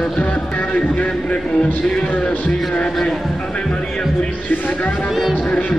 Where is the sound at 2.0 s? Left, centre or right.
Left.